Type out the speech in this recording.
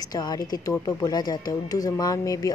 इस्तिआरे के तौर पर बोला जाता है। उर्दू ज़बान में भी।